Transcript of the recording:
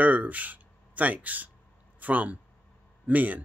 Deserves thanks from men.